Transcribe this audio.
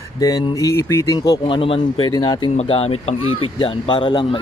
Then iipitin ko kung ano man pwede nating magamit pang ipit dyan para lang.